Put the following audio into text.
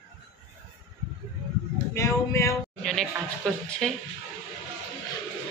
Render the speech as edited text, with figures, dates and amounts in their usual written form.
ম্যাও ম্যাও। দুজনে কাজ করছে।